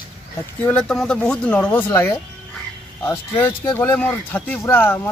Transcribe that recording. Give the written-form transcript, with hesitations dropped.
ହେତ୍କି ବେଲେ ତ ମତେ ବହୁତ ନର୍ଭସ୍ ଲାଗେ। ଆଉ ଷ୍ଟେଜ୍କେ ଗଲେ ମୋର୍ ଛାତି ପୁରା।